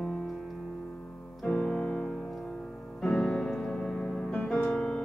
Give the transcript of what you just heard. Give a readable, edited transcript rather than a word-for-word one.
(no speech)